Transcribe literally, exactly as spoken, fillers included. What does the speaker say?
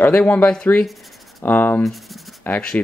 Are they one by three? Um, actually,